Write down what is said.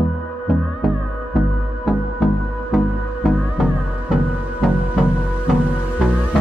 (no speech)